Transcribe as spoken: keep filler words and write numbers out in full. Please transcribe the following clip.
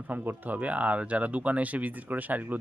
Confirm করতে হবে। আর যারা দোকানে এসে ভিজিট করে শাড়িগুলো।